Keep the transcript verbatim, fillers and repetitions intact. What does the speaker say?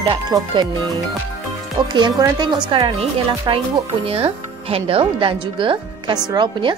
Kloken ni. Okey, yang korang tengok sekarang ni ialah frying wok punya handle dan juga casserole punya.